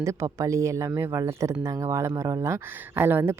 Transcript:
வந்து பப்பாளி எல்லாமே வளர்த்துருந்தாங்க, வாழை மரம்லாம். அதில் வந்து.